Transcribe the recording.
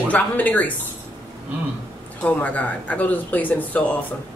Drop them in the grease. Oh my God. I go to this place and it's so awesome.